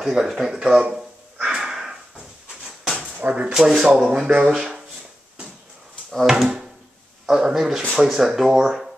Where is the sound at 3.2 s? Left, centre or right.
Right.